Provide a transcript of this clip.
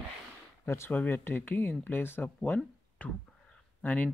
That's why we are taking in place of 1, 2, and in